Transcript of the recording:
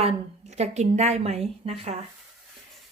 จะกินได้ไหมนะคะ